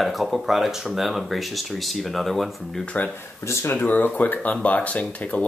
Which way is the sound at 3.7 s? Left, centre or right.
Left.